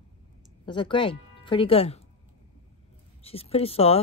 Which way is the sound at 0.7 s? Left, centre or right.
Centre.